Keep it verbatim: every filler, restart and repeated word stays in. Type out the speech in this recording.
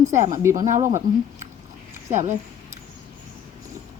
แซ่บอ่ะบีบมะนาวลงแบบอื้อหือ แซ่บเลย